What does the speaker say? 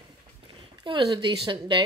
It was a decent day.